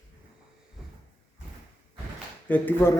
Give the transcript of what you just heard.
Və divara.